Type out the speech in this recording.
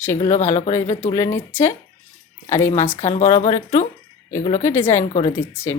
সেগুলো ভালো করে এভাবে তুলে নিচ্ছে। আর এই মাঝখান বরাবর একটু এগুলোকে ডিজাইন করে দিচ্ছে।